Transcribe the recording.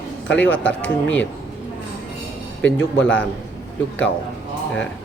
เขาเรียกว่าตัดครึ่งมีด เป็นยุคโบราณยุคเก่านะฮะ